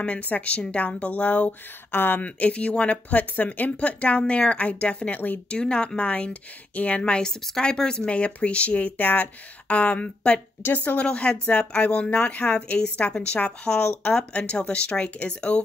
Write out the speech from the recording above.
Comment section down below. If you want to put some input down there, I definitely do not mind, and my subscribers may appreciate that. But just a little heads up, I will not have a Stop and Shop haul up until the strike is over.